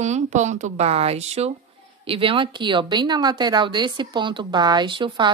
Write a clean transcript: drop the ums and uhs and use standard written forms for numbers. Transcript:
Um ponto baixo e venho aqui, ó, bem na lateral desse ponto baixo, faço